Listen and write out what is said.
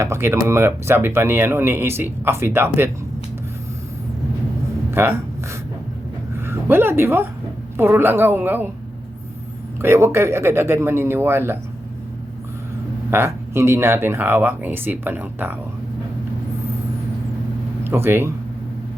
Pakita mo mga sabi pa ni ano ni Easy affidavit. Ha? Wala, di ba? Puro langaw-ngaw. Kaya huwag kayo agad-agad maniniwala. Ha? Hindi natin hawak ang isipan ng tao. Okay?